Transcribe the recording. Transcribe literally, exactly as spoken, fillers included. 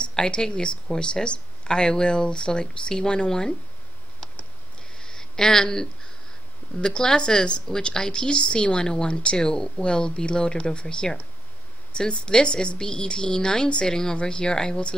I take these courses. I will select C one oh one, and the classes which I teach C one oh one to will be loaded over here. Since this is B E T E nine sitting over here, I will select